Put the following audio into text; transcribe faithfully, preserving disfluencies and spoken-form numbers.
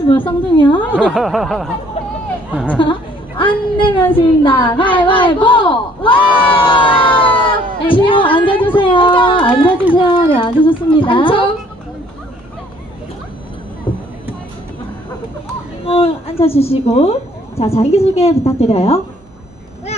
뭐야, 쌍둥이야? 자, 안 내면 진다. 가위바위보! 와! 주인공 앉아주세요. 앉아주세요. 네, 앉아줬습니다. 당첨. 주인공 앉아주시고, 자, 자기소개 부탁드려요.